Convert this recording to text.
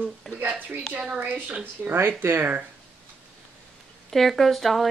We got three generations here. Right there. There goes Dolly.